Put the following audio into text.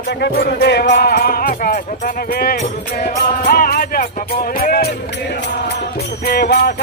గురుదేవా ఆకాశతనవే గురుదేవా ఆధ్యాత్మ బోధక గురుదేవా.